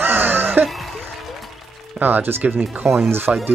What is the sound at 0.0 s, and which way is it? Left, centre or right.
Music, right.